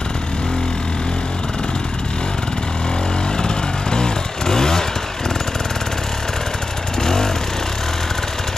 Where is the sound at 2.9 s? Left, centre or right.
Left.